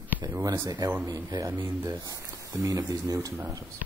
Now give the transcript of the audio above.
Okay, when I say our mean, okay, I mean the mean of these new tomatoes.